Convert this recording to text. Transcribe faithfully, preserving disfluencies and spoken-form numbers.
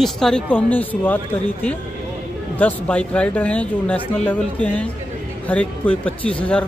इस तारीख को हमने शुरुआत करी थी। दस बाइक राइडर हैं जो नेशनल लेवल के हैं, हर एक कोई पच्चीस हज़ार।